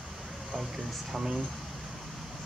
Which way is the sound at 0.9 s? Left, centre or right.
Centre.